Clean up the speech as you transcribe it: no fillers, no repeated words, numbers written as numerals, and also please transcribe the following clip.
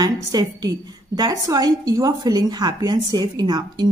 And safety. That's why you are feeling happy and safe in